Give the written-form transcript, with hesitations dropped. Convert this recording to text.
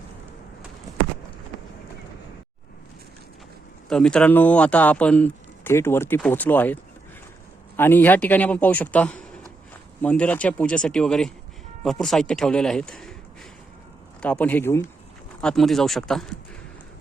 तर मित्रांनो, आता आपण थेट वरती पोहोचलो आहेत आणि ह्या ठिकाणी आपण पाहू शकता मंदिराच्या पूजेसाठी वगैरे भरपूर साहित्य ठेवलेले आहेत. तर आपण हे घेऊन आतमध्ये जाऊ शकता.